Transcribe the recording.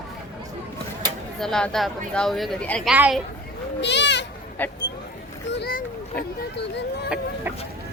चला, आता आपण जाऊया घरी. अरे काय? हट. हट. हट. हट.